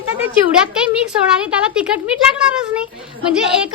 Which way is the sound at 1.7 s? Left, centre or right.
Centre.